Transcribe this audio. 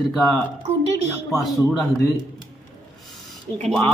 இருக்கா? குடுடி. அப்பா சூடாகுது.